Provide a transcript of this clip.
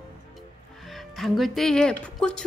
담글 때에 풋고추.